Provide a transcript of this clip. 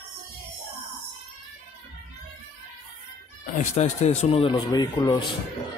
Ahí está, este es uno de los vehículos.